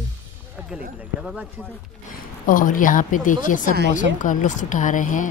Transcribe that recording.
और यहाँ पे देखिए सब मौसम का लुत्फ़ उठा रहे हैं।